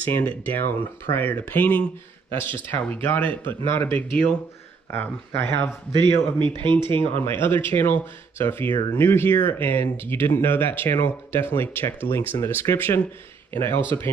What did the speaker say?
Sand it down prior to painting. That's just how we got it, but not a big deal. I have video of me painting on my other channel, so if you're new here and you didn't know that channel, definitely check the links in the description. And I also painted